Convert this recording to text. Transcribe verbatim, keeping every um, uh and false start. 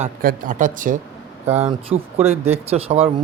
আটকা আটাচ্ছে, কারণ চুপ করে দেখছে সবার।